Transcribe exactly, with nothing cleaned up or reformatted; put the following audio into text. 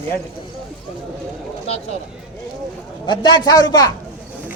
ಹೇಳ್ರಿ. ಹದಿನಾಲ್ಕು ಸಾವಿರ ರೂಪಾಯಿ.